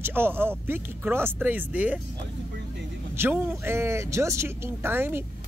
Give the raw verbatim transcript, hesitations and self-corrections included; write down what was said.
Ó, ó, Picross três D. Olha o Super Nintendo, mano. John, é, Just in Time.